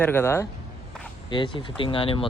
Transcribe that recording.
కదా, AC fitting కానీ.